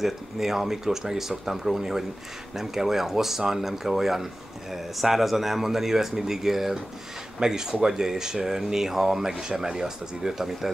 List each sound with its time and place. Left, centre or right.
0.0 s speech: centre